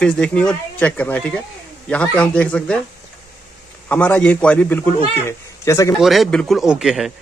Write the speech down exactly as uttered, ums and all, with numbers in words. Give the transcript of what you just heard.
Face देखनी है और चेक करना है, ठीक है। यहाँ पे हम देख सकते हैं हमारा ये कॉइल भी बिल्कुल ओके है, जैसा कि और है बिल्कुल ओके है।